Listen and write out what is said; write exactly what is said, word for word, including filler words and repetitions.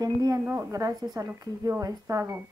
Entendiendo gracias a lo que yo he estado.